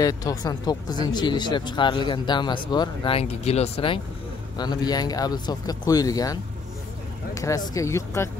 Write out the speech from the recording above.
99-yil ishlab chiqarilgan Damas bor, rangi gilos rang. Mana bu yangi облицовка qo'yilgan. Краска yuqqa.